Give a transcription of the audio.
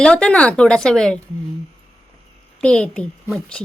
होतं ना थोडासा वेळ, ते येते मच्छी.